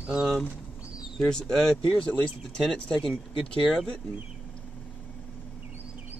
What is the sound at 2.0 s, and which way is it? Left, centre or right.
Speech, left.